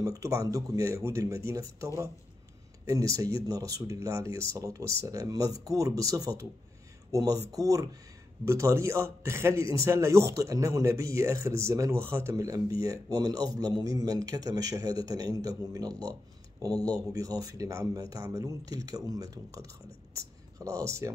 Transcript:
مكتوب عندكم يا يهود المدينة في التوراة إن سيدنا رسول الله عليه الصلاة والسلام مذكور بصفته ومذكور بطريقة تخلي الإنسان لا يخطئ أنه نبي آخر الزمان وخاتم الأنبياء. ومن أظلم ممن كتم شهادة عنده من الله وما الله بغافل عما تعملون تلك أمة قد خلت. خلاص يا.